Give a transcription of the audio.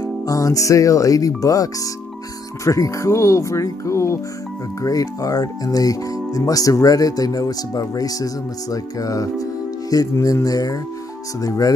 On sale, 80 bucks. Pretty cool, pretty cool. A great art. And they must have read it. They know it's about racism. It's like hidden in there. So they read